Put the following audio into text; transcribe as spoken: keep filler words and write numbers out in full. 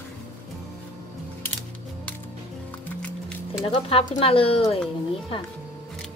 เสร็จแล้วก็พับขึ้นมาเลยอย่างนี้ค่ะ